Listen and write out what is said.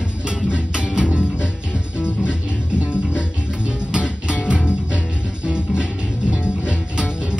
(no speech)